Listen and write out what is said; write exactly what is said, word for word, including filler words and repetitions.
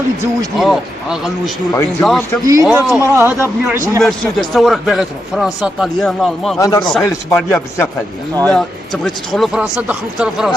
اللي تزوج. آه آه غنوجدوا لك. باغي تزوج؟ direct مرا هذا ب مية وعشرين. والمرسيدس تو راك باغي تروح فرنسا، طاليان، الألمان. أنا نروح غير لاسبانيا بزاف عليا. لا، تبغي تدخل لفرنسا دخلوك حتى لفرنسا.